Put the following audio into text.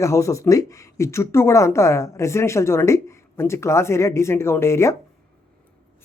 House వస్తుంది. ఈ చుట్టూ కూడా అంతా రెసిడెన్షియల్ జోన్ అండి. మంచి క్లాస్ ఏరియా, డీసెంట్గా ఉండే ఏరియా.